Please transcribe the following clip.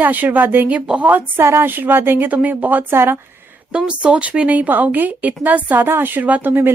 आशीर्वाद देंगे, बहुत सारा आशीर्वाद देंगे तुम्हें, बहुत सारा, तुम सोच भी नहीं पाओगे इतना ज्यादा आशीर्वाद तुम्हें।